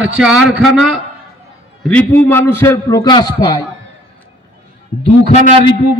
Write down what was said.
চারখানা রিপু মানুষের প্রকাশ পায়। দুখানা রিপু।